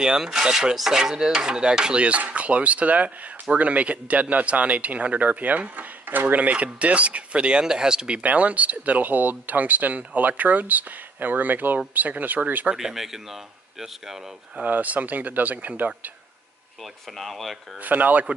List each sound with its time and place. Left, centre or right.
0.0 s speech: centre
7.6 s speech: centre
8.2 s speech: right
12.7 s speech: centre
14.7 s speech: right
16.8 s speech: centre
17.7 s speech: right